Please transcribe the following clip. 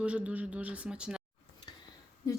Дуже-дуже-дуже смачне.